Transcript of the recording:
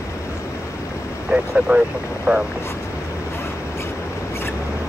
Stage separation confirmed.